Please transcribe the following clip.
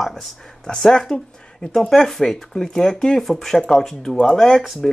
Vagas, tá certo? Então, perfeito. Cliquei aqui, foi pro checkout do Alex, beleza.